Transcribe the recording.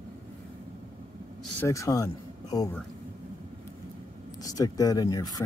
600 over. Stick that in your